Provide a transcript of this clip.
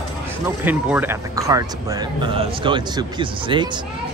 There's no pin board at the cart, but let's go into Pizza 8.